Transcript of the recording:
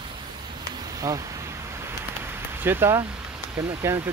ها شتاء كانت.